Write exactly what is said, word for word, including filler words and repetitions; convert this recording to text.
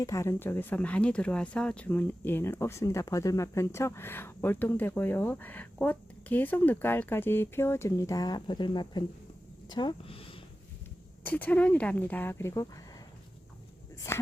다른 쪽에서 많이 들어와서 주문 얘는 없습니다. 버들마 편초 월동되고요. 꽃 계속 늦가을까지 피워줍니다. 버들마 편초 칠천 원이랍니다. 그리고.